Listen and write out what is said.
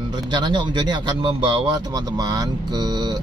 Rencananya Om Joni akan membawa teman-teman ke